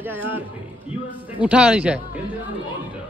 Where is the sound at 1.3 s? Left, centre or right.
Centre.